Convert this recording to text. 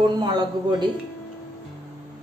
മുളക് പൊടി.